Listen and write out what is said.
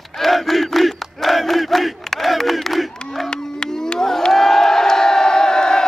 MVP! MVP! MVP!